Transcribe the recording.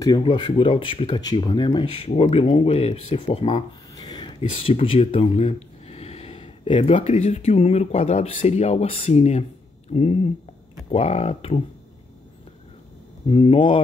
Triângulo é uma figura autoexplicativa, né? Mas o oblongo é você formar esse tipo de retângulo, né? Eu acredito que o número quadrado seria algo assim, né? 1, 4, 9.